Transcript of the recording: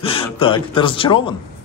Так, ты разочарован?